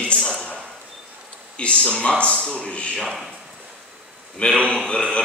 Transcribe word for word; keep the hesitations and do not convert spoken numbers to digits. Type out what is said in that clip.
მიწადა ის მაცდური ჟამი, მე რომ.